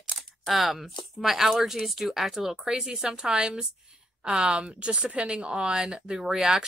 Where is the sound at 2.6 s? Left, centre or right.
Centre.